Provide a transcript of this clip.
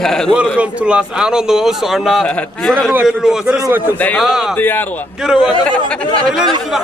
Welcome to Laascaanoodna waa u soconnaa. Safarkeennuna waa sii Diyaar waa. Garow. Qayladiisiba.